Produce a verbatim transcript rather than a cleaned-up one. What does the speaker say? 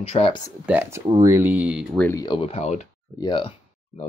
Traps, that's really, really overpowered. Yeah. No.